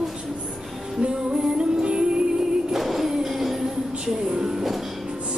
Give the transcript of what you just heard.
No enemy can penetrate.